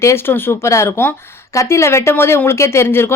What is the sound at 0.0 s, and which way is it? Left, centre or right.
Speech, left.